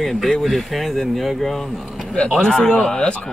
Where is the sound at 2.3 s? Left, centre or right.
Centre.